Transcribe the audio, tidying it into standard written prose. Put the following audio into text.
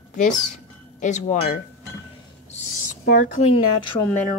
This is water. Sparkling natural mineral.